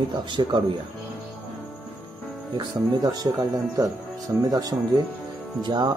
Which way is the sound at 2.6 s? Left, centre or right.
Right.